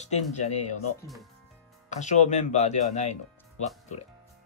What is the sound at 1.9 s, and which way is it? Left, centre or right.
Speech, left.